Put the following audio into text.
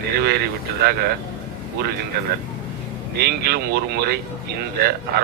நிறைவேறிவிட்டதாக கூறுகின்றனர். நீங்களும் ஒரு முறை இந்த.